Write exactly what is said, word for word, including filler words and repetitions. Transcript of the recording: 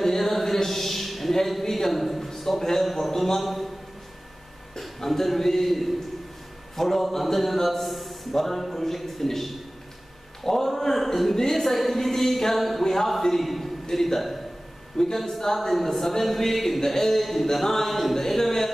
Here finish in eight week and stop here for two months until we follow until that's parallel project finish. Or in this activity can we have free free time. We can start in the seventh week, in the eighth, in the ninth, in the eleventh.